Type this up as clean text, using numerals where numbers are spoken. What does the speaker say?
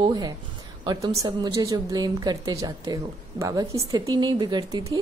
है और तुम सब मुझे जो ब्लेम करते जाते हो। बाबा की स्थिति नहीं बिगड़ती थी।